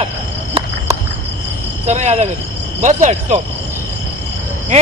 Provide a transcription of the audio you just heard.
Sir याद आ bus stop.